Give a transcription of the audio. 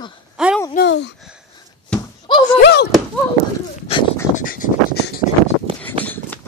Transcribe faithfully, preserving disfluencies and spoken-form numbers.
I don't know. Oh my god! Oh my god!